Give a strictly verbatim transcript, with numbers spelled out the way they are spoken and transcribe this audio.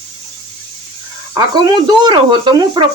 А кому дорого, тому.